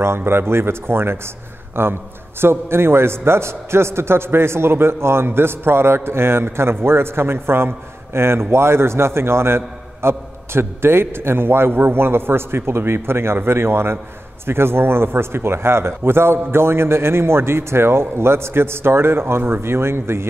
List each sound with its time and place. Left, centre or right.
0.2 s a man's voice: right